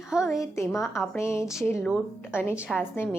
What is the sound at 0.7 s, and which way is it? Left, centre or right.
Speech, centre.